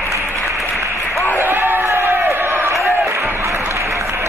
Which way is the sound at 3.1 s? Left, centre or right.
Right.